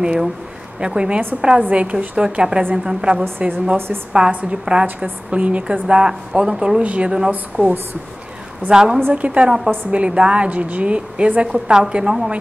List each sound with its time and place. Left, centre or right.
0.0 s a woman's voice: centre
3.3 s speech: right
3.7 s a woman's voice: right
4.3 s a woman's voice: right
6.8 s a woman's voice: right
7.2 s speech: right
8.6 s a woman's voice: centre
9.1 s a woman's voice: right